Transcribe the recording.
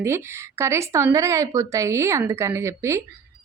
Curries తొందరగా అయిపోతాయి అందుకని చెప్పి.